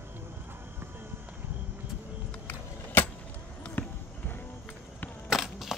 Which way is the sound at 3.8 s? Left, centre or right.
Left.